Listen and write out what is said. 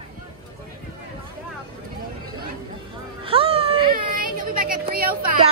Hi. Hi. He'll be back at 3:05.